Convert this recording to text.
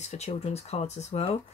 For children's cards as well.